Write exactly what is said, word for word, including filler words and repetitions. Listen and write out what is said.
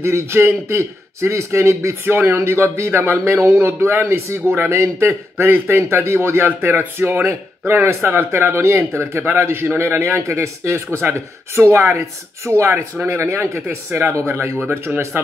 Dirigenti, si rischia inibizioni, non dico a vita, ma almeno uno o due anni sicuramente per il tentativo di alterazione. Però non è stato alterato niente, perché Paratici non era neanche tes- eh, scusate, Suarez, Suarez non era neanche tesserato per la Juve, perciò non è stato